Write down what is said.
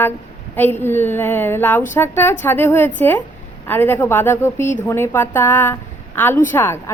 এই লাউ শাকটা ছাদে হয়েছে। আর এই দেখো বাঁধাকপি, ধনে পাতা, আলু শাক।